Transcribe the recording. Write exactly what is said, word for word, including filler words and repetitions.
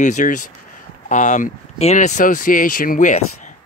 Users um, in association with.